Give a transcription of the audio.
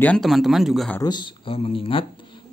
Kemudian teman-teman juga harus mengingat